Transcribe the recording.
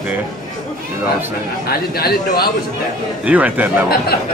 There. You know what I'm saying? I didn't know I was at that level. You're at that level.